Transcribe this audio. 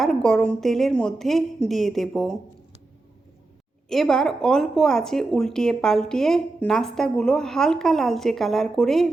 গরম তেলের মধ্যে দিয়ে দেব। এবার অল্প আঁচে উল্টিয়ে পাল্টিয়ে নাস্তাগুলো হালকা লালচে কালার করে।